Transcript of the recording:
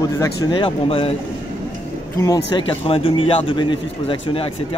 Des actionnaires, bon ben, tout le monde sait 82 milliards de bénéfices pour les actionnaires, etc.